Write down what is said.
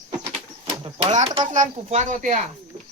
आता पळात कसला आणि फुफात होत्या.